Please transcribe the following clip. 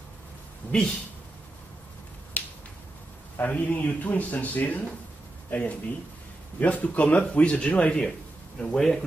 B. I'm giving you two instances, A and B. You have to come up with a general idea, a way I could